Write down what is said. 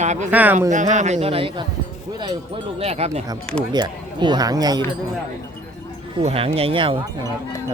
50,000 50,000 คุยได้คุยลูกแรกครับเนี่ย ครับลูกเรียกคู่หางใหญ่อยู่ คู่หางใหญ่เง่านะครับ